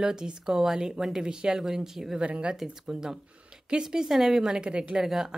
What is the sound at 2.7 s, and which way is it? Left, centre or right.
Speech, centre.